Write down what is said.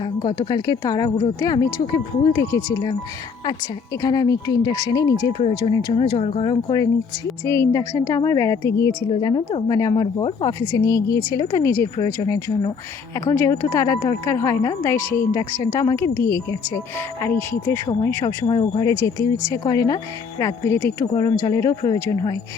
গতকালকে তাড়াহুড়োতে আমি চোখে ভুল দেখেছিলাম। আচ্ছা, এখানে আমি একটু ইন্ডাকশানে নিজের প্রয়োজনের জন্য জল গরম করে নিচ্ছি। যে ইন্ডাকশানটা আমার বেড়াতে গিয়েছিল জানো তো, মানে আমার বর অফিসে নিয়ে গিয়েছিল তো নিজের প্রয়োজনের জন্য। এখন যেহেতু তার আর দরকার হয় না, তাই সেই ইন্ডাকশানটা আমাকে দিয়ে গেছে। আর এই শীতের সময় সবসময় ও ঘরে যেতেও ইচ্ছে করে না, রাত বিরেতে একটু গরম জলেরও প্রয়োজন হয়।